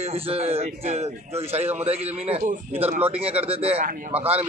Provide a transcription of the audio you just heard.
इस जो ईसाई समुदाय की ज़मीन है इधर प्लॉटिंग कर देते हैं, मकान।